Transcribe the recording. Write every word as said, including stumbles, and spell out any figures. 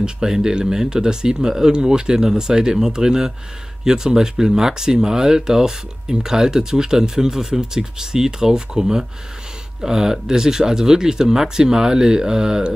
Entsprechende Element. Und das sieht man, irgendwo steht an der Seite immer drin, hier zum Beispiel maximal darf im kalten Zustand fünfundfünfzig Psi draufkommen. Äh, das ist also wirklich der maximale, äh,